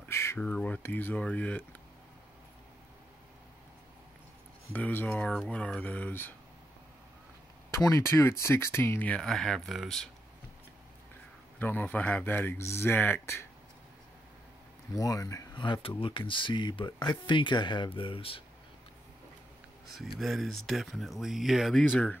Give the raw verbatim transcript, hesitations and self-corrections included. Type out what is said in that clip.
Not sure what these are yet. Those are, what are those? twenty-two at sixteen. Yeah, I have those. I don't know if I have that exact one. I'll have to look and see, but I think I have those. See, that is definitely, yeah, these are,